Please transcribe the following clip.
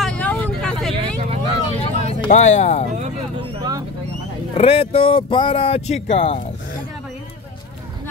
Vaya. Reto para chicas.